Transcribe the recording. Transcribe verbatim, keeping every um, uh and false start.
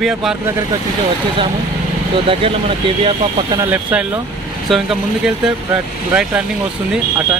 KBR park దగ్గరికి వచ్చేసి వచ్చేసాము. సో దగ్గరలో మన కేబీఆర్ పార్క్ పక్కన లెఫ్ట్ సైడ్లో. సో ఇంకా ముందుకెళ్తే రైట్ టర్నింగ్ వస్తుంది. ఆ.